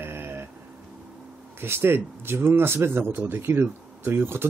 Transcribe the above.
決して自分が全てのことをできるということ。